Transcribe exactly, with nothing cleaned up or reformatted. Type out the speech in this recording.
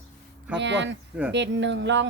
คักว่า แม่น เออ เด่นหนึ่งรอง